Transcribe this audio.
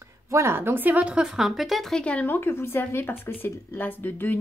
Voilà, donc c'est votre frein. Peut-être également que vous avez, parce que c'est l'as de denier,